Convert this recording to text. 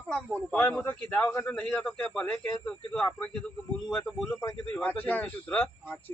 બોલું. તોય હું તો કીધા વગર તો નહીં જતો કે ભલે કે તો કીધું આપણે કીધું કે બોલવું હોય તો બોલું, પણ કીધું એવા તો જિંદગી સુધરે. સાચી.